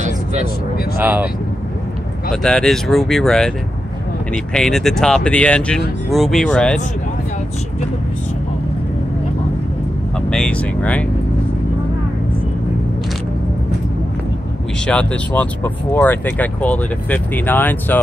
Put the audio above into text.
But that is ruby red. And he painted the top of the engine ruby red. Amazing, right? We shot this once before. I think I called it a 59, so.